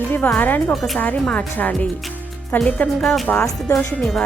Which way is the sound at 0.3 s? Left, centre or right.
Left.